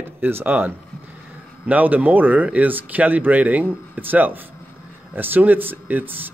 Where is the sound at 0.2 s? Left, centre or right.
Right.